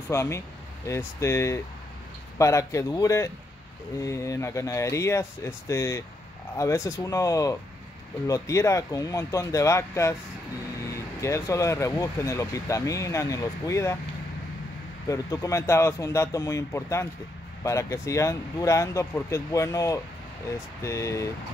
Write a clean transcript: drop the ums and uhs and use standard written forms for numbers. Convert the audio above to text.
A mí, para que dure en las ganaderías, a veces uno lo tira con un montón de vacas y que él solo se rebusque, ni los vitamina, ni los cuida. Pero tú comentabas un dato muy importante, para que sigan durando, porque es bueno.